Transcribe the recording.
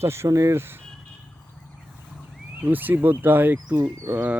প্রশাসনের রুচিবোধটা একটু।